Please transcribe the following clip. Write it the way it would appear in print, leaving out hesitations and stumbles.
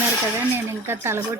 కదా, నేను ఇంకా తలబొట్టు.